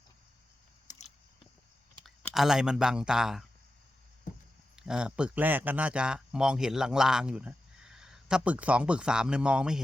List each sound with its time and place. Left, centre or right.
2.0 s speech: centre
4.3 s a sound: left
4.8 s speech: centre